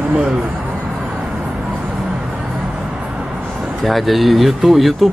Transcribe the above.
Нормально. Дядя, YouTube.